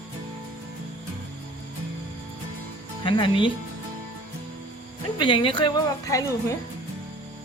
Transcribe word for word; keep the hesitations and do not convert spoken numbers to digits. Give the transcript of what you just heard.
หันอันนี้ มันเป็นอย่างนี้เคยว่าแบบถ่ายรูปเหรอ?